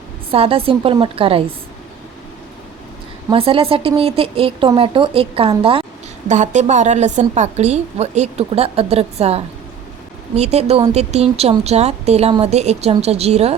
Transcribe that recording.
साधा सिंपल मटका राईस. मसाल्यासाठी मी इथे एक टोमॅटो, एक कांदा, 10 ते 12 लसण पाकळी व एक तुकडा अद्रकचा. मी इथे 2 ते 3 चमचा तेलामध्ये 1 चमचा जिरं.